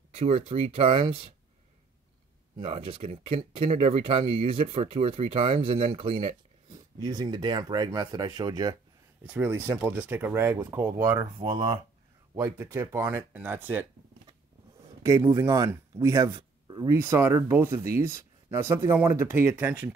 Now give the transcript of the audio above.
2 or 3 times. No, just kidding. Tin it every time you use it for 2 or 3 times and then clean it using the damp rag method I showed you. It's really simple. Just take a rag with cold water, voila. Wipe the tip on it, and that's it. Okay, moving on. We have resoldered both of these. Now, something I wanted to pay attention